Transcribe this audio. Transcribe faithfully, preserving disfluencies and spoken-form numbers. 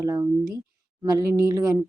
అలా ఉంది. మళ్ళీ నీళ్లు.